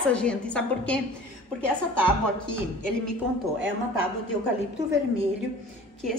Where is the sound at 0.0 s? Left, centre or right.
Centre.